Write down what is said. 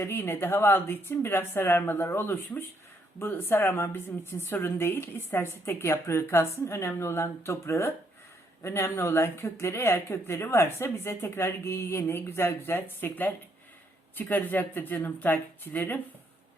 Yine de hava aldığı için biraz sararmalar oluşmuş. Bu sararma bizim için sorun değil. İsterse tek yaprağı kalsın. Önemli olan toprağı, önemli olan kökleri. Eğer kökleri varsa bize tekrar yeni güzel güzel çiçekler çıkaracaktır canım takipçilerim.